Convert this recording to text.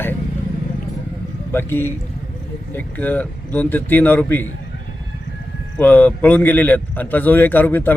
आहे. बाकी एक 2 ते 3 आरोपी पळून गेलेले आहेत. आता जो एक आरोपी ताब्यात.